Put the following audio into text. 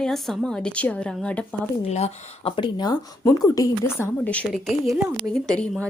செம அதிர்ச்சி ஆகுறாங்க. அட பாவீங்களா, அப்படின்னா முன்கூட்டி இந்த சாமுண்டேஸ்வரிக்கு எல்லா உண்மையும் தெரியுமா?